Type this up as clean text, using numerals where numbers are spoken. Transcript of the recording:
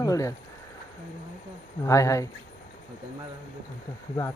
हाय हाय.